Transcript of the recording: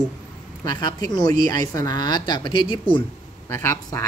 นะครับเทคโนโลยีไอสนาจากประเทศญี่ปุ่นนะครับสาย